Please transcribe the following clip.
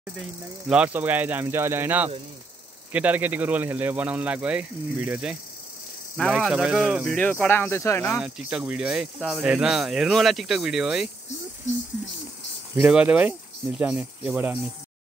Lots of guys, हामी चाहिँ अहिले होइन केटा र केटीको रोल खेल्दै बनाउनु लागेको है भिडियो चाहिँ। मामा भिडियो कडा आउँदैछ होइन, टिकटक भिडियो है, हेर्नु होला टिकटक भिडियो है। भिडियो गर्दै भाइ मिल्छ अनि योबाट हामी।